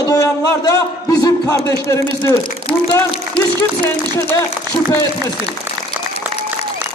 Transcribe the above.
Doyanlar da bizim kardeşlerimizdir. Bundan hiç kimse endişe de şüphe etmesin.